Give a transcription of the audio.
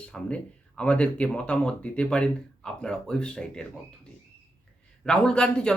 সামনে। আমাদেরকে মতামত দিতে পারেন আপনারা ওয়েবসাইটের মধ্য দিয়ে। রাহুল গান্ধী।